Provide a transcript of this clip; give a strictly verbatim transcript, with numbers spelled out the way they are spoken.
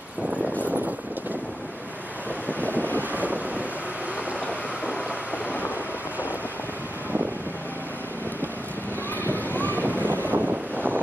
(no speech)